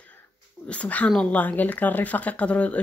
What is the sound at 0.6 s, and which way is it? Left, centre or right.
Speech, centre.